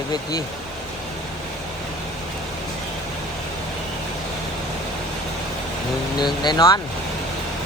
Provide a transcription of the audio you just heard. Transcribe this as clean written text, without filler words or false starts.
เวที หนึ่งหนึ่งได้นอน